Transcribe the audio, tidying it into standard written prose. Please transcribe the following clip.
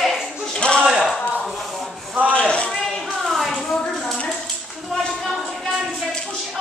Push it Higher. Higher. Really high. Otherwise you can't put it down. You push it.